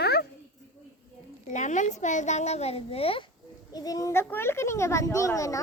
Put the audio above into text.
Lemon smell தாங்க வருது. இது இந்த கோயிலுக்கு நீங்கள் வந்தீங்கன்னா.